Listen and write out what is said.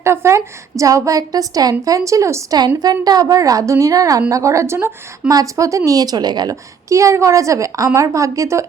একটা ফ্যান, যাও বা একটা স্ট্যান্ড ফ্যান ছিল, স্ট্যান্ড ফ্যানটা আবার রাঁধুনিরা রান্না করার জন্য মাঝপথে নিয়ে চলে গেল। কী আর করা যাবে, আমার ভাগ্যে তো।